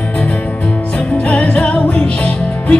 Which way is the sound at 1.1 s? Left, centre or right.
Left.